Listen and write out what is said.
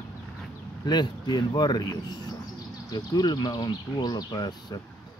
Lehtien varjossa. Ja kylmä on tuolla päässä.